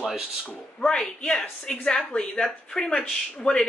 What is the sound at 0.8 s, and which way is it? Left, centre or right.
Speech, centre.